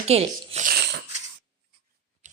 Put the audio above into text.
केले.